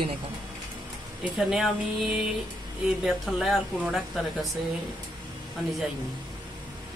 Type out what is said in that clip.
এখানে আমি এই ব্যথার লাই আর কোনো ডাক্তারের কাছে মানে যাইনি।